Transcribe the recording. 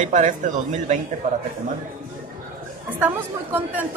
Para este 2020 para Tecomán? Estamos muy contentos.